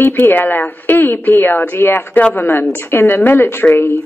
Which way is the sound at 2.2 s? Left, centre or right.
Left.